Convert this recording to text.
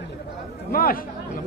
ماشي.